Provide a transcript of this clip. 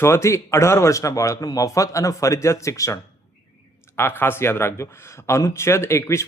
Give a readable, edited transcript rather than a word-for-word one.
6થી 18 વર્ષના બાળકને મફત અને ફરજિયાત શિક્ષણ. આ ખાસ યાદ રાખજો. અનુચ્છેદ 21.